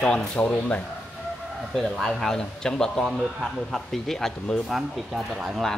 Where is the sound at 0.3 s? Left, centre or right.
Centre.